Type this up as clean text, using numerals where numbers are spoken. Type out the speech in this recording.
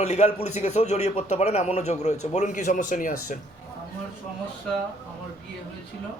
Legal পুলিশি কেসেও জড়িয়ে পড়তে পারেন, এমনও যোগ রয়েছে। বলুন কি সমস্যা নিয়ে আসছেন? আমার সমস্যা, আমার বিয়ে হয়েছিল।